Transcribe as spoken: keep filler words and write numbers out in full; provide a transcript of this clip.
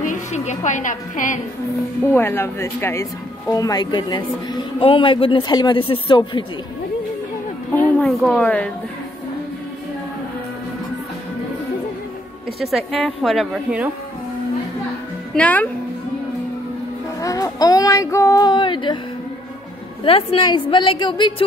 Wish ingekuwa ina pen. Oh, I love this, guys. Oh my goodness. Oh my goodness, Halima, this is so pretty. Oh my god. It's just like, eh, whatever, you know? Nam? Oh my god. That's nice, but like it'll be too